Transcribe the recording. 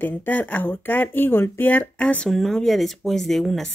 Intentar ahorcar y golpear a su novia después de una.